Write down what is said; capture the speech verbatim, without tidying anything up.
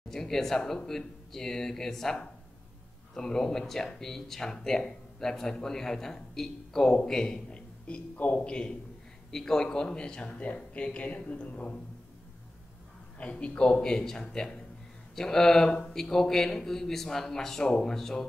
អញ្ចឹងកិរិយាសព្ទនោះគឺជាកិរិយាសព្ទទម្រង់បញ្ជាក់ពីឆន្ទៈ ដែលភាសាជប៉ុនគេហៅថាអ៊ីកូកេអ៊ីកូកេអ៊ីកូអ៊ីកូនោះមានឆន្ទៈ កេកេនោះគឺទម្រង់ ហើយអ៊ីកូកេឆន្ទៈ។ អញ្ចឹងអឺអ៊ីកូកេហ្នឹងគឺវាស្មើនឹងម៉ាសូម៉ាសូ។